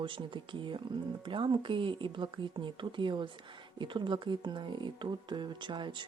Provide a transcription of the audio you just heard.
Молочні такі плямки і блакитні, і тут є ось, і тут блакитне, і тут чайчик.